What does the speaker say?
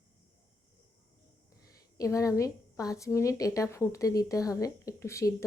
এবার আমি 5 মিনিট এটা ফুটতে দিতে হবে, একটু সিদ্ধ।